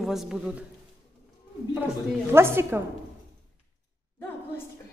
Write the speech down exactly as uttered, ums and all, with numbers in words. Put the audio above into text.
У вас будут? Простые. Пластиковые? Да, пластиковые.